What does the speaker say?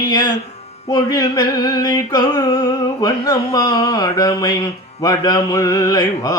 பொழில் மெல்லி வண்ணமாடமை வடமுல்லை.